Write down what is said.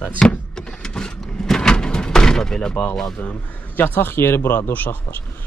Bunu da belə bağladım. Yataq yeri buradır uşaqlar.